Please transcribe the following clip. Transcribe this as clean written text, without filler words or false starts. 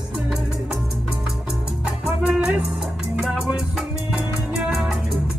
A beleza que nasce minha.